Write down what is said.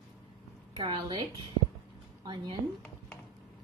Garlic, onion.